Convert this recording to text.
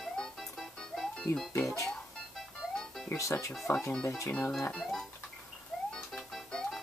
You bitch. You're such a fucking bitch, you know that?